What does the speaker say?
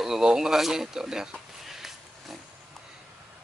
Gốm các bác nhé, chỗ đẹp.